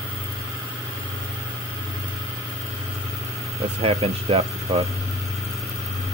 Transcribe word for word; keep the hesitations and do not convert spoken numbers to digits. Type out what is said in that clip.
That's half inch depth, but.